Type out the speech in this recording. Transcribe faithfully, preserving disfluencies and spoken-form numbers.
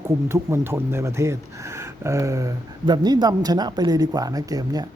คลุมทุกมณฑลในประเทศ เออแบบนี้ดำชนะไปเลยดีกว่านะเกมเนี้ย